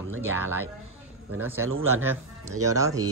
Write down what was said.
Nó già lại rồi nó sẽ lú lên ha. Do đó thì.